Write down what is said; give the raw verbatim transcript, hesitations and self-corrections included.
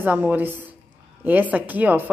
Meus amores, essa aqui, ó, foi